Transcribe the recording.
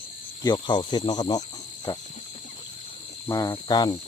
เกี่ยวข้าวเสร็จเนาะครับเนาะก็ มาก้าน